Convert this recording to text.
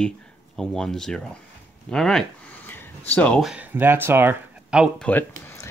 A 1, 0. All right, so that's our output.